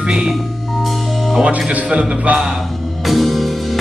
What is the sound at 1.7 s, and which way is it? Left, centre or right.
Speech, right.